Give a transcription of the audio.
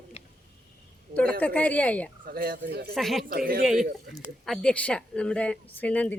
തുടക്കക്കാരിയായ സഹയാത്രികയായ അധ്യക്ഷ നമ്മുടെ ശ്രീനന്ദിനി.